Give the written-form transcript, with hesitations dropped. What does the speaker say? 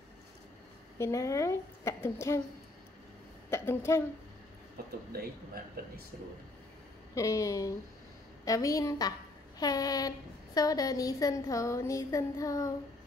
ពីណាតាក់ទឹងឆាំងតាក់ទឹងឆាំង បន្ទប់ដេកបានប៉ុណ្នេះស្រួល ហេអាវីនតា Head shoulder knee and toe, knee and toe.